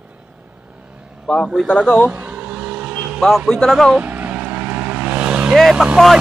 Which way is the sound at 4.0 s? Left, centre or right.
Right.